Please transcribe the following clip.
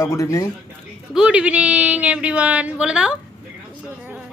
Good evening. Good evening everyone বলে দাও।